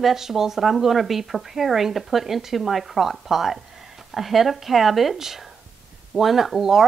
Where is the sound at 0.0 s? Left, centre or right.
Centre.